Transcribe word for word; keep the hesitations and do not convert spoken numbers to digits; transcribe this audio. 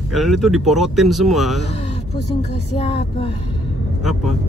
Kalian itu diporotin semua. Pusing ke siapa? Apa?